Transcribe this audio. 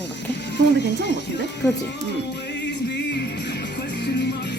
생각해? 근데 괜찮은 것 같은데? 그지? 응.